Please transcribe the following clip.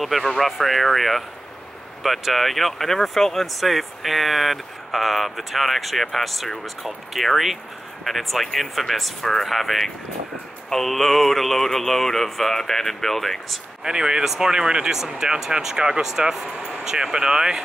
Little bit of a rougher area, but you know, I never felt unsafe. And the town actually I passed through was called Gary, and it's like infamous for having a load of abandoned buildings. Anyway, this morning we're gonna do some downtown Chicago stuff, Champ and I.